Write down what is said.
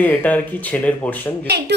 এটা আর কি ছেলের পোর্শন। একটু।